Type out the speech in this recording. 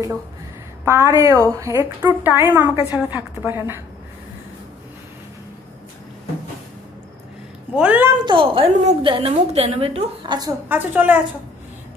পারেও একটু টাইম আমাকে ছাড়া থাকতে পারে না। বললাম তো, ওই মুখ দেয় না, মুখ দেয় না বেটু। আছো আছো, চলে আছো।